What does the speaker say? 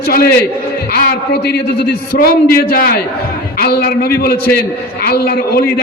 চলে আর প্রতিনিয়ত যদি শ্রম দিয়ে যায়, আল্লাহর নবী বলেছেন, আল্লাহর ওলি।